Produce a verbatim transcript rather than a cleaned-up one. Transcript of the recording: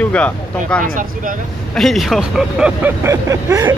Juga tongkangnya. Pasar sudah kan? Iyo.